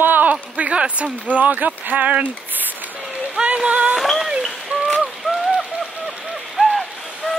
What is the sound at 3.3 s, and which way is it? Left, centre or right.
Speech, right.